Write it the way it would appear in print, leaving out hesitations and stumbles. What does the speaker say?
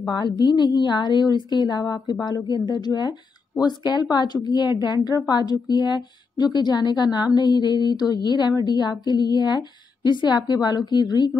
बाल भी नहीं आ रहे और इसके अलावा आपके बालों के अंदर जो है वो स्कैल्प आ चुकी है, डैंड्रफ आ चुकी है जो कि जाने का नाम नहीं ले रही, तो ये रेमेडी आपके लिए है जिससे आपके बालों की।